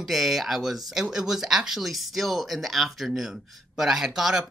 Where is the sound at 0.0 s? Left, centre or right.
Centre.